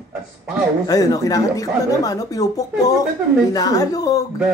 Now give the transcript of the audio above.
A spouse. Ayun, no, kinakatikot na naman, no, pinupukpok, inaalog.